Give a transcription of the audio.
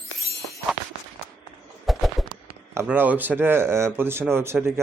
আপনারা ওয়েবসাইটে, প্রতিষ্ঠানের ওয়েবসাইটে গিয়ে।